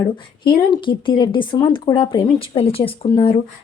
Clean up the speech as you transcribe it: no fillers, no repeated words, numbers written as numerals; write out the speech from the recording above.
Heroine Keerthi Reddy, Sumanth కూడా ప్రేమించి పెళ్లి చేసుకున్నారు.